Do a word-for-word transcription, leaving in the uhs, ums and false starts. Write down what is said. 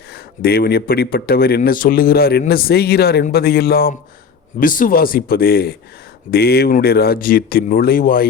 தேவன் எப்படிப்பட்டவர், என்ன சொல்லுகிறார், என்ன செய்கிறார் என்பதையெல்லாம் விசுவாசிப்பதே தேவனுடைய ராஜ்யத்தின் நுழைவாயில்.